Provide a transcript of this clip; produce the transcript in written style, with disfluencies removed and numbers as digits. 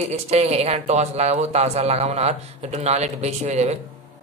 Extra এখানে torch লাগাবো, তাছাড়া লাগাবো না আর, একটু নাহলে একটু বেশি হয়ে যাবে।